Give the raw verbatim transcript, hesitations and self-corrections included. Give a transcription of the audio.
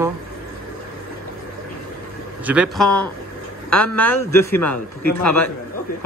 Je vais prendre un mâle, deux femelles pour qu'ils travaillent. Ok.